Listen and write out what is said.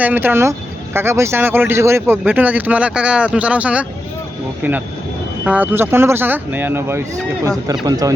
आहे मित्रांनो, काकापाशी चांगल्या क्वालिटीचे गोरे भेटून जातील तुम्हाला. काका, तुमचं नाव सांगा. गोपीनाथ. तुमचा फोन नंबर सांगा. 99226955.